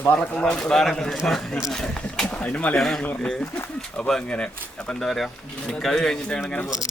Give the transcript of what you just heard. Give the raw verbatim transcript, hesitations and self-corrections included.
അതിന് മലയാളം നമ്മൾ പറഞ്ഞു. അപ്പൊ അങ്ങനെ, അപ്പൊ എന്താ പറയാ, നിക്കാഹ് കഴിഞ്ഞിട്ട് ഞങ്ങളിങ്ങനെ പുറത്ത്.